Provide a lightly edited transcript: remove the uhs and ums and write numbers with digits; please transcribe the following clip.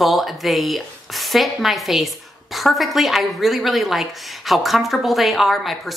They fit my face perfectly. I really, really like how comfortable they are. My